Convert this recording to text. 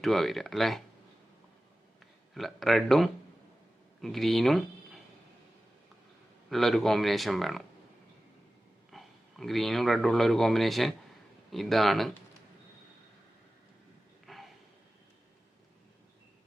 2 ആ വരിക അല്ലേ? അല്ല, റെഡും ഗ്രീനും ഉള്ളൊരു കോമ്പിനേഷൻ വേണം. ഗ്രീനും റെഡും ഉള്ളൊരു കോമ്പിനേഷൻ ഇതാണ്.